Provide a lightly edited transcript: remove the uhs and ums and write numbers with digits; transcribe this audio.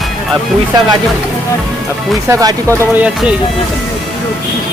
আর পুঁই শাক আটি কত করে যাচ্ছে? এই যে পুঁই শাক।